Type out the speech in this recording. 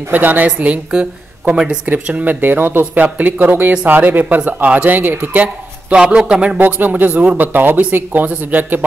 पे जाना है। इस लिंक को मैं डिस्क्रिप्शन में दे रहा हूँ, तो उस पर आप क्लिक करोगे ये सारे पेपर्स आ जाएंगे, ठीक है। तो आप लोग कमेंट बॉक्स में मुझे ज़रूर बताओ भी सही कौन से सब्जेक्ट के।